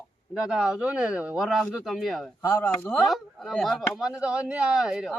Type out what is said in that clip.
દાદા આવજો ને, વર રાખજો તમે હવે. હારું, આવજો હો. અને અમારે તો હવે નહીં આવે.